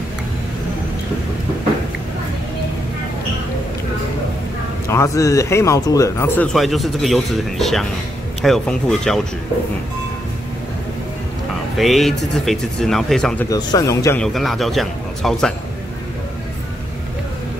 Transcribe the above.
然后它是黑毛猪的，然后吃得出来就是这个油脂很香啊，还有丰富的胶质，肥滋滋肥滋滋，然后配上这个蒜蓉酱油跟辣椒酱，超赞。